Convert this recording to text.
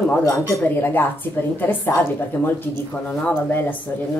Modo anche per i ragazzi, per interessarli, perché molti dicono no, vabbè, la storia.